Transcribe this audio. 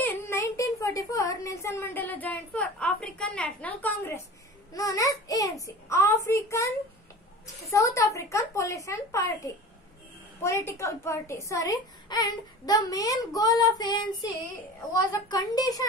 In 1944, Nelson Mandela joined for African National Congress, known as ANC, South African Political Party, sorry. And the main goal of ANC was a condition.